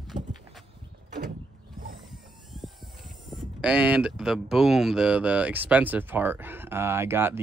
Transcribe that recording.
And the boom, the expensive part, I got